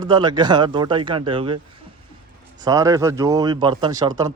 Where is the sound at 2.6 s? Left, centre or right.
Centre.